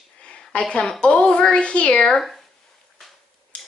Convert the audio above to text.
I come over here.